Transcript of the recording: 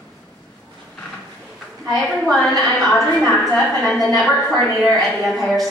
Hi everyone, I'm Audrey MacDuff and I'm the Network Coordinator at the Empire